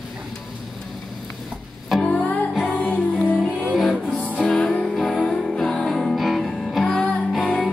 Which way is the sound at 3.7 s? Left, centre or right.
Centre.